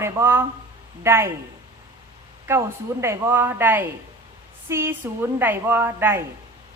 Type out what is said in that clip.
ได้บ่ได้ 90ได้บ่ได้ 40ได้บ่ได้